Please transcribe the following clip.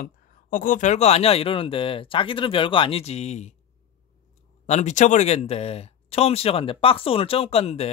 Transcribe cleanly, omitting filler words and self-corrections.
그거 별거 아니야 이러는데 자기들은 별거 아니지. 나는 미쳐버리겠는데. 처음 시작한데 박스 오늘 처음 깠는데.